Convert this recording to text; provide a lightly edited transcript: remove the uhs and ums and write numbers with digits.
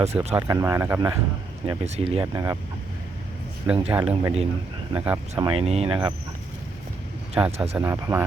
เราสืบทอดกันมานะครับนะอย่าไปซีเรียสนะครับ เรื่องชาติเรื่องแผ่นดินนะครับ สมัยนี้นะครับ ชาติศาสนาพระมหา